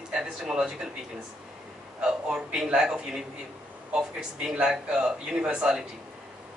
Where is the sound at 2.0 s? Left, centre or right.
Centre.